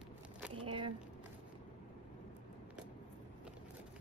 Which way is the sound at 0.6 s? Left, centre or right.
Centre.